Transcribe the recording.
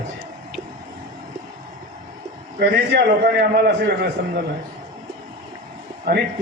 कधीच या लोकांनी आम्हाला असं वेगळं समजलं नाही. आणि.